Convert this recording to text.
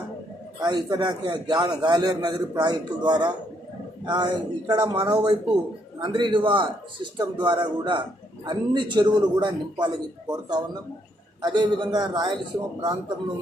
ఇతర గాలేరు నగరి ప్రాజెక్టుల ద్వారా, ఇక్కడ మరోవైపు హంద్రీనీవా సిస్టమ్ ద్వారా కూడా అన్ని చెరువులు కూడా నింపాలని చెప్పి కోరుతా ఉన్నాం. అదేవిధంగా రాయలసీమ ప్రాంతంలో.